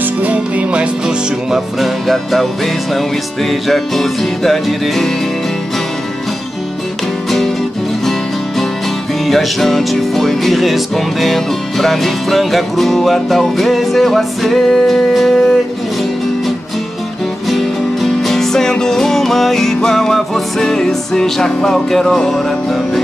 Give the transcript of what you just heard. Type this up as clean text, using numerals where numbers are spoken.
Desculpe, mas trouxe uma franga, talvez não esteja cozida direito. Viajante foi lhe respondendo: pra mim franga crua talvez eu aceito. Sendo uma igual a você, seja a qualquer hora também.